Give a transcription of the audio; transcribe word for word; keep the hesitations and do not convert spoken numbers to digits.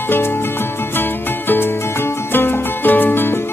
(no speech)